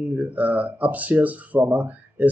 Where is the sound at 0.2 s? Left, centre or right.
Right.